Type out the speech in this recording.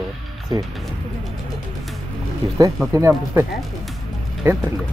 Sí. ¿Y usted? ¿No tiene hambre usted? Éntrele.